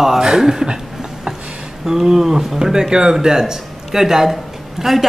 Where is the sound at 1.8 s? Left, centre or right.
Centre.